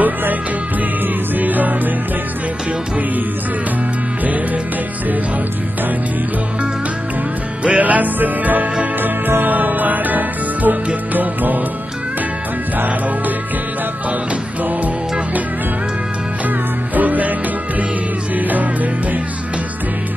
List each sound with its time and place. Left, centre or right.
0.0 s music: right
7.6 s music: right
16.4 s music: right
18.3 s music: right